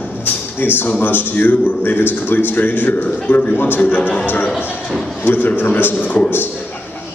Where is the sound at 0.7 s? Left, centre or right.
Left.